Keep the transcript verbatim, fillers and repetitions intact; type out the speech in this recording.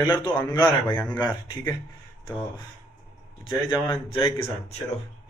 Trailer तो अंगार है भाई, अंगार, ठीक है। तो जय जवान जय किसान। चलो।